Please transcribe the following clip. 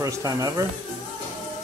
First time ever.